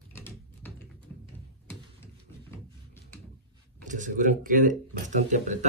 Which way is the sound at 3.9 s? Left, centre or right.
Right.